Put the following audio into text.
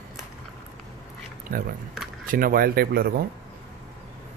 சின்ன வயல் டைப்பில் இருக்கும்.